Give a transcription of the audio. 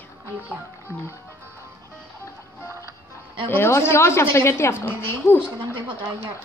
Αλήθεια. Ναι. Εγώ δεν ξέρω τίποτα Όχι, όχι αυτό, γιατί για το αυτό; Παιχνίδι. Ου. Σχεδόν τίποτα για.